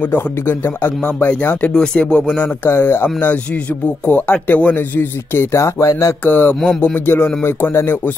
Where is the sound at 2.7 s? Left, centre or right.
Left.